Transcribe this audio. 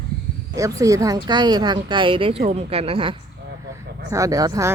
FC ทางใกล้ทางไกลได้ชมกันนะคะ ค่ะเดี๋ยวทาง